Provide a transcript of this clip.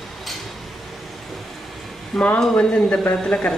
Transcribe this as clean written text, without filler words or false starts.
மாவு வந்து இந்த பதத்தில்.